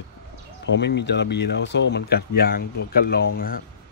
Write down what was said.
พอไม่มีจาระบีแล้วโซ่มันกัดยางตัวกันรองนะฮะ